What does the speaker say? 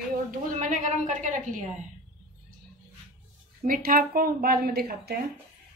और दूध मैंने गर्म करके रख लिया है। मीठा आपको बाद में दिखाते हैं।